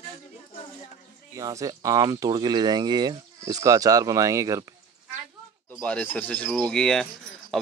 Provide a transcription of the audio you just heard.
यहाँ से आम तोड़ के ले जाएंगे ये, इसका अचार बनाएंगे घर पे। तो बारिश फिर से शुरू हो गई है। अब।